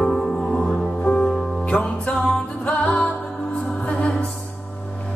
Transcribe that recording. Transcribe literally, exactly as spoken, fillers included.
Quand tant de drames nous oppressent.